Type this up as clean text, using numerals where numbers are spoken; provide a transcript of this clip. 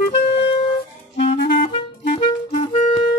(no speech)